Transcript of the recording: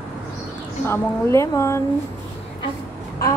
Among lemon.